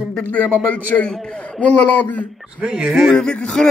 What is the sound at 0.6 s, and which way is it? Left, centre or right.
Speech, left.